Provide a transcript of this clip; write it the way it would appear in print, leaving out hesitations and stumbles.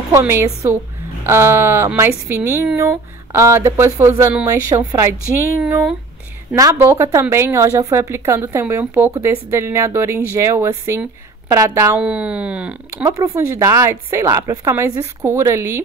No começo mais fininho, depois foi usando um mais chanfradinho. Na boca também, ó, já foi aplicando também um pouco desse delineador em gel, assim, pra dar uma profundidade, sei lá, pra ficar mais escura ali.